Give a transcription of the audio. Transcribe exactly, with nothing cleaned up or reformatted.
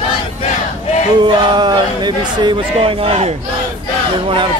Who uh, maybe see what's going on here. Maybe want to have a